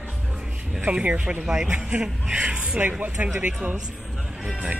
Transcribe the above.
Come here for the vibe. Like, what time do they close? Midnight.